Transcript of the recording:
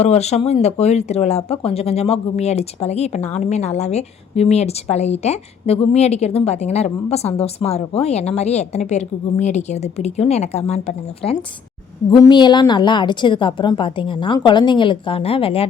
ஒரு வருஷமும் இந்த கோயில் திருவிழாப்போ கொஞ்சம் கொஞ்சமாக கும்மி அடித்து பழகி இப்போ நானுமே நல்லாவே கும்மி அடித்து பழகிட்டேன். இந்த கும்மி அடிக்கிறதும் பார்த்திங்கன்னா ரொம்ப சந்தோஷமாக இருக்கும். என்ன மாதிரியே எத்தனை பேருக்கு கும்மி அடிக்கிறது பிடிக்கும்னு எனக்கு கமெண்ட் பண்ணுங்கள் ஃப்ரெண்ட்ஸ். கும்மியெல்லாம் நல்லா அடித்ததுக்கப்புறம் பார்த்திங்கன்னா குழந்தைங்களுக்கான விளையாட்டு.